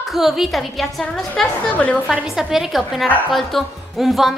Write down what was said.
Vita vi piacciono lo stesso, volevo farvi sapere che ho appena raccolto un vomito.